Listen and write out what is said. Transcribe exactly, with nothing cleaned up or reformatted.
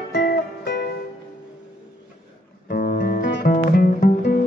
(no speech)